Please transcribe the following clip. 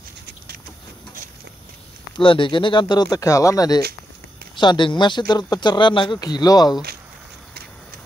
Lah ndek kene kan turut tegalan, ndek sanding mes turut peceren, aku gila aku.